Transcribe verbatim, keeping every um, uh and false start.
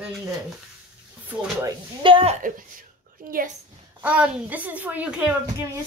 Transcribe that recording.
And then fold it like that. Yes. Um, this is for you, Caleb. Give me a